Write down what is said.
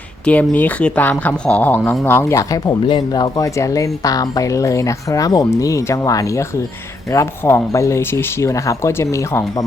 เกมนี้คือตามคำขอของน้องๆ อยากให้ผมเล่นเราก็จะเล่นตามไปเลยนะครับผมนี่จังหวะนี้ก็คือรับของไปเลยชิวๆนะครับ ก็จะมีของประ